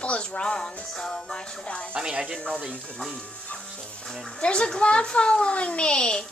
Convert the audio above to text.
Is wrong, so why should I? I mean, I didn't know that you could leave, so I didn't. There's a cloud following me!